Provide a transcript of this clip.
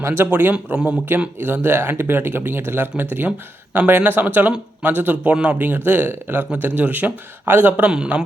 மஞ்சள் பொடியும் ரொம்ப முக்கியம். இது வந்து ஆன்டிபயோட்டிக் அப்படிங்கிறது எல்லாருக்குமே தெரியும். நம்ம என்ன சமைச்சாலும் மஞ்சத்தூள் போடணும் அப்படிங்கிறது எல்லாருக்குமே தெரிஞ்ச ஒரு விஷயம். அதுக்கப்புறம் நம்ம.